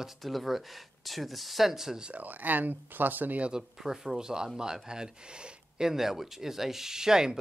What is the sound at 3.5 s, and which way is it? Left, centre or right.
Speech, centre.